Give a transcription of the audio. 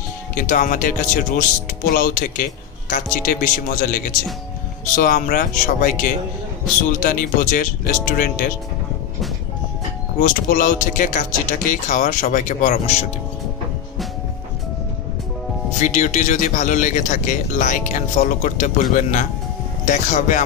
কিন্তু আমাদের কাছে রোস্ট পোলাও থেকে কাচ্চিটাই বেশি মজা লেগেছে। সো আমরা সবাইকে সুলতানি ভোজের রেস্টুরেন্টের রোস্ট পোলাও থেকে কাচ্চিটাকেই খাওয়ার সবাইকে পরামর্শ দেব। ভিডিওটি যদি ভালো লেগে থাকে like and follow করতে ভুলবেন না। দেখা হবে।